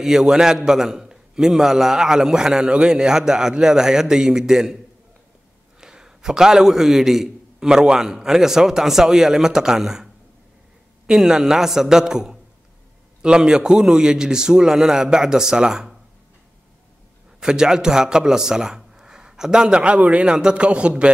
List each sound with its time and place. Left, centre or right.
0.0 s a man's voice: centre
5.8 s a man's voice: centre
11.1 s a man's voice: centre
17.4 s a man's voice: centre